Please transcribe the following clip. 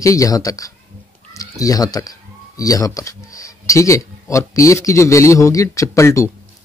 यहाँ तक, यहाँ तक, यहाँ पर, ठीक है। और PF की जो वैल्यू होगी 222।